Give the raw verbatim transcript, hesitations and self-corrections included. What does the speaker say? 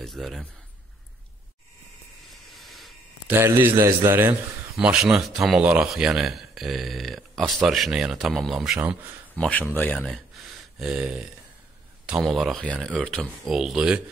İzləyicilərim. Dəyərli izləyicilərim, maşını tam olaraq, yəni e, astar işini yəni tamamlamışam. Maşında yəni e, tam olaraq yəni örtüm oldu.